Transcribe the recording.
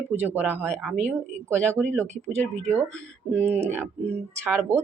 পুজো করা হয়। আমিও কোজাগরী লক্ষ্মী পুজোর ভিডিও ছাড়বো।